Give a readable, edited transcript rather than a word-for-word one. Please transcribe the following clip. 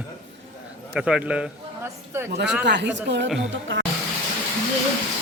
कसं वाटलं? मग काहीच कळत नव्हतं.